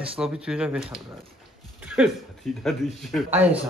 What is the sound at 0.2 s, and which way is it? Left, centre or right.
Speech, centre.